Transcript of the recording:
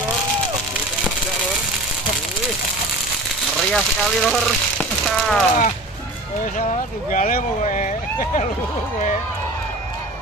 Lur. Wih, meriah sekali, Lur. Wis salah tunggale pokoke. Loro kowe.